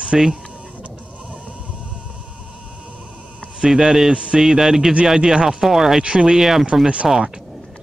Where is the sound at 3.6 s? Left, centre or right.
Centre.